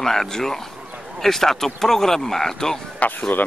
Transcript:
Personaggio è stato programmato? Assolutamente.